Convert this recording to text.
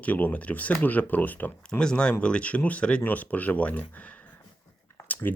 кілометрів. Все дуже просто. Ми знаємо величину середнього споживання. Від